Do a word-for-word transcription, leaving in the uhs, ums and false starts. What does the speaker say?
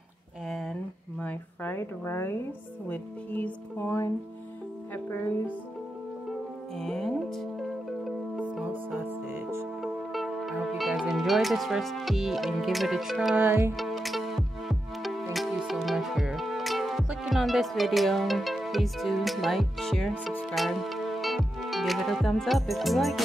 And my fried rice with peas, corn, peppers, and smoked sausage. I hope you guys enjoy this recipe and give it a try. Thank you so much for clicking on this video. Please do like, share, subscribe. Give it a thumbs up if you like it.